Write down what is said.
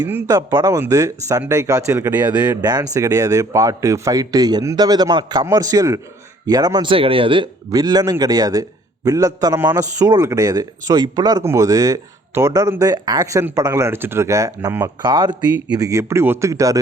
இந்த படம் வந்து சண்டை காட்சிகள் கிடையாது, டான்ஸு கிடையாது, பாட்டு, ஃபைட்டு, எந்த விதமான கமர்ஷியல் எலமெண்ட்ஸே கிடையாது, வில்லனும் கிடையாது, வில்லத்தனமான சூழல் கிடையாது. ஸோ இப்படிலாம் இருக்கும்போது தொடர்ந்து ஆக்ஷன் படங்களை நடிச்சிட்டு இருக்க நம்ம கார்த்தி இதுக்கு எப்படி ஒத்துக்கிட்டாரு?